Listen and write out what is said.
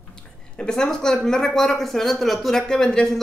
Empezamos con el primer recuadro que se ve en la tablatura, que vendría siendo